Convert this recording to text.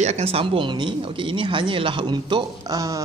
Akan sambung ni. Okey, ini hanyalah untuk